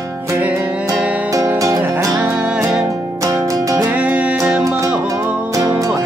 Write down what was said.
Yeah, I am Nemo.